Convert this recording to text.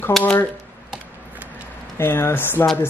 Card and slide this.